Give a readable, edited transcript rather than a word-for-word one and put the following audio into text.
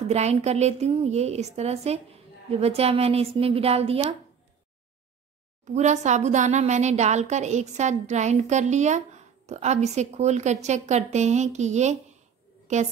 Grind कर लेती हूँ। ये इस तरह से जो बचा है मैंने इसमें भी डाल दिया। पूरा साबूदाना मैंने डालकर एक साथ ग्राइंड कर लिया। तो अब इसे खोल कर चेक करते हैं कि ये कैसा।